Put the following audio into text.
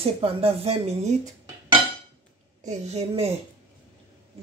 C'est pendant 20 minutes et je mets.